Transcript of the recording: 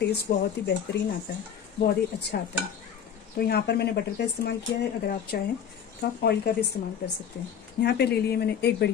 Test बहुत ही बेहतरीन आता है, बहुत ही अच्छा आता है। तो यहाँ पर मैंने बटर का इस्तेमाल किया है, अगर आप चाहें तो आप ऑयल का भी इस्तेमाल कर सकते हैं। यहाँ पे ले लिए मैंने एक बड़ी।